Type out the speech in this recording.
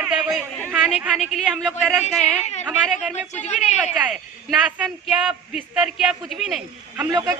कोई खाने खाने के लिए हम लोग तरस गए हैं। हमारे घर में कुछ भी नहीं बचा है, राशन क्या, बिस्तर क्या, कुछ भी नहीं। हम लोग का।